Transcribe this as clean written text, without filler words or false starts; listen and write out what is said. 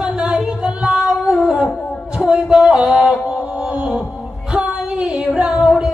ไหนกันเล่า ช่วยบอก ให้เราได้